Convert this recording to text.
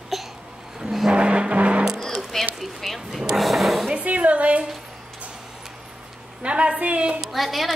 Ooh, fancy, fancy. Let me see, Lily. Mama, see. Let Nana.